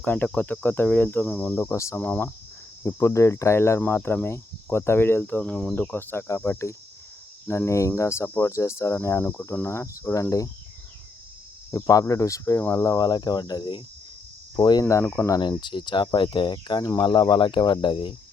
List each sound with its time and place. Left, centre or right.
0.0 s cricket: left
1.7 s speech: left
2.0 s cricket: left
2.8 s cricket: left
5.4 s cricket: centre
5.9 s cricket: left
6.2 s speech: left
8.4 s cricket: left
9.6 s speech: left
11.7 s speech: left
13.0 s cricket: left
15.0 s cricket: left
15.6 s speech: left